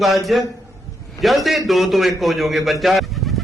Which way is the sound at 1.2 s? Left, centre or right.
Centre.